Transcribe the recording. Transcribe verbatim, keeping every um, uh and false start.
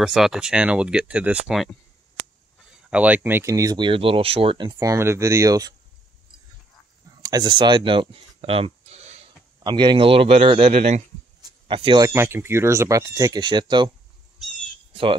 Thought the channel would get to this point. I like making these weird little short informative videos. As a side note, um, I'm getting a little better at editing. I feel like my computer's about to take a shit though. So at